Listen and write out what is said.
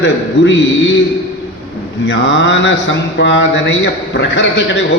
ಗುರಿ ಜ್ಞಾನ ಸಂಪಾದನೆಯ ಪ್ರಖರತೆ ಕಡೆಗೆ.